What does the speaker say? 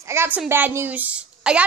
I got some bad news. I got